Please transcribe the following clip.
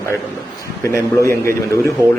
ഉണ്ടായിട്ടുണ്ട്. പിന്നെ employee engagement, ഒരു ഹോളിഡേ.